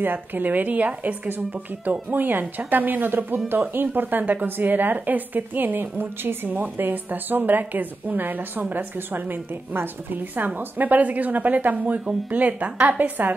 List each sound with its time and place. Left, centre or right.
0.0 s a woman's voice: right
1.3 s a woman's voice: right
4.2 s a woman's voice: right
4.5 s a woman's voice: right